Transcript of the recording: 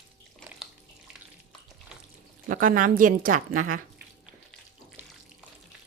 แล้วก็น้ำเย็นจัดนะคะ